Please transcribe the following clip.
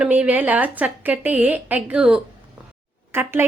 ఈవేళ చక్కటి egg cutlet.